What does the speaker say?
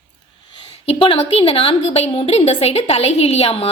இப்போ நமக்கு இந்த 4/3 இந்த சைடு தலைகீழியா.